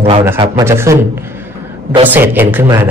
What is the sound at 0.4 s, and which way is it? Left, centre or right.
Speech, centre.